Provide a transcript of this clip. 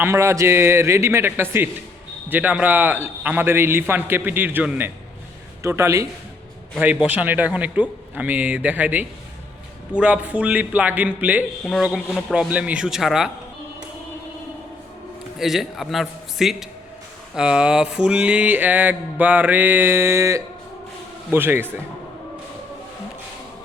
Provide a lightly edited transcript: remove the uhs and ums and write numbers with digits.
আমরা যে রেডিমেড একটা সিট, যেটা আমরা আমাদের এই লিফান কেপিটির জন্যে টোটালি, ভাই বসান এটা এখন একটু আমি দেখাই দিই। পুরা fully plug in play, কোনো রকম কোনো প্রবলেম ইস্যু ছাড়া। এই যে আপনার সিট ফুললি একবারে বসে গেছে।